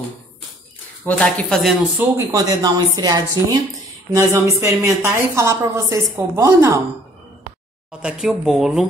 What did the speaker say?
Vou estar aqui fazendo um suco enquanto ele dá uma esfriadinha. Nós vamos experimentar e falar pra vocês se ficou bom ou não. Tá aqui o bolo.